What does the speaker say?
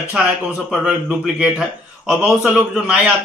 अच्छा है, कौन सा प्रोडक्ट डुप्लीकेट है। और बहुत से लोग जो नए आते